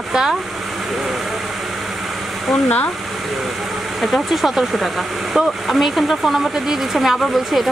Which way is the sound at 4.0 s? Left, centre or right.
Centre.